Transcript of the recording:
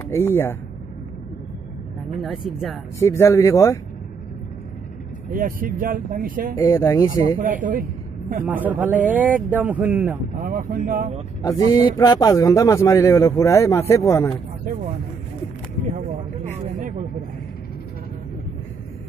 এইয়া। দাঙি নহয়, চিপজাল। চিপজাল বুলি কয়। এয়া চিপজাল দাঙিছে। এই দাঙিছে। খুৰাটোই। মাছৰ ফালে একদম শূন্য। আমাৰ শূন্য। আজি প্ৰায় 5 ঘণ্টা মাছ মাৰিলে বোলে খুৰাই, মাছে পোৱা নাই। মাছে পোৱা নাই, কি হ'ব আৰু, দিনটো এনেই গ'ল খুৰা।